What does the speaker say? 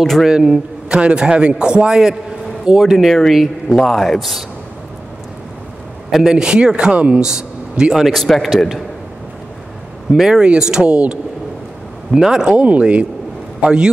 Children, kind of having quiet, ordinary lives. And then here comes the unexpected. Mary is told, not only are you